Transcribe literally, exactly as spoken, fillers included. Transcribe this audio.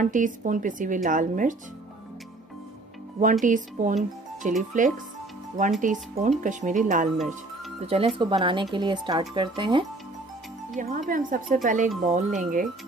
One teaspoon पिसी हुई लाल मिर्च, one teaspoon chilli flakes, one teaspoon Kashmiri लाल मिर्च। तो चलें इसको बनाने के लिए स्टार्ट करते हैं। यहाँ पे हम सबसे पहले एक बाउल लेंगे।